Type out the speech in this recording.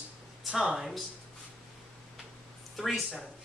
times 3 centimeters.